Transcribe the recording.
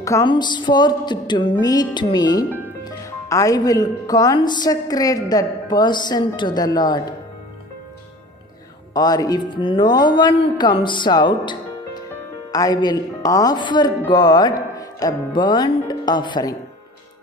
Comes forth to meet me, I will consecrate that person to the Lord. Or if no one comes out, I will offer God a burnt offering.